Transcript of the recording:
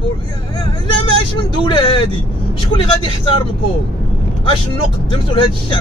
لا ما اش من دولة هادي؟ شكون اللي غادي يحترمكم؟ اشنو قدمتوا لهذا الشعب؟